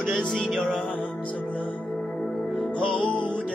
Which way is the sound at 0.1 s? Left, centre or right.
Centre.